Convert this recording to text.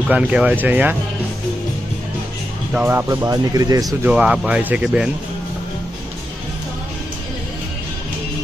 દુકાન કહેવાય છે અહીંયા. તો હવે આપણે બહાર નીકળી જઈશું. જો આ ભાઈ છે કે બેન.